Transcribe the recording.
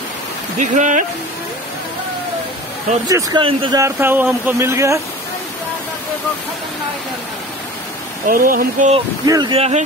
दिख रहा है। और जिसका इंतजार था वो हमको मिल गया, और वो हमको मिल गया है।